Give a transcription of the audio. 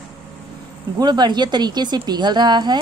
गुड़ बढ़िया तरीके से पिघल रहा है।